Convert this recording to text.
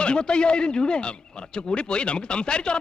25,000 രൂപ കുറച്ചു കൂടി പോയി, നമുക്ക് സംസാരിച്ചു.